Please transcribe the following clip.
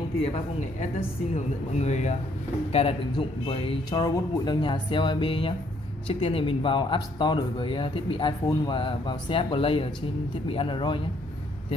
Công ty giải pháp công nghệ SS xin hướng dẫn mọi người cài đặt ứng dụng với cho robot bụi lau nhà CLB nhé. Trước tiên thì mình vào App Store đối với thiết bị iPhone và vào CH Play ở trên thiết bị Android nhé. Thì